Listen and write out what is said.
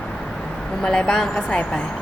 มุมอะไรบ้างก็ใส่ไป